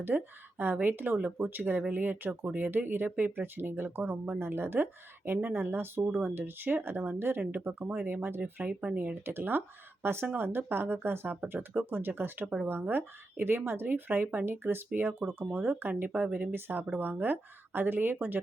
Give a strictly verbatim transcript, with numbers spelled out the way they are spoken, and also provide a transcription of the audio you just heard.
வயிற்றில் உள்ள பூச்சிகளை வெளியேற்றக்கூடியது, இரைப்பை பிரச்சனைகளுக்கும் ரொம்ப நல்லது. எண்ணெய் நல்லா சூடு வந்துடுச்சு. அதை வந்து ரெண்டு பக்கமும் இதே மாதிரி ஃப்ரை பண்ணி எடுத்துக்கலாம். பசங்க வந்து பாகற்காய் சாப்பிட்றதுக்கு கொஞ்சம் கஷ்டப்படுவாங்க. இதே மாதிரி ஃப்ரை பண்ணி கிறிஸ்பியாக கொடுக்கும்போது கண்டிப்பாக விரும்பி சாப்பிடுவாங்க. அதுலேயே கொஞ்சம்.